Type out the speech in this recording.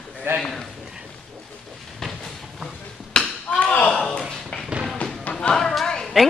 All right.